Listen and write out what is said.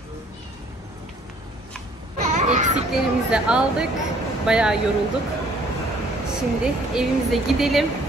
Eksiklerimizi aldık. Bayağı yorulduk. Şimdi evimize gidelim.